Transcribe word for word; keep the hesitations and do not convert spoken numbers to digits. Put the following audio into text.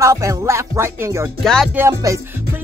Off and laugh right in your goddamn face. Please.